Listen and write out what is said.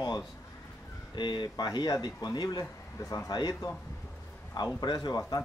Pajillas disponibles de Sanzaito a un precio bastante.